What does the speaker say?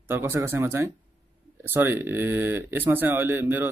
तर कसै कसैमा चाहिँ, सरी, यसमा चाहिँ अहिले मेरो।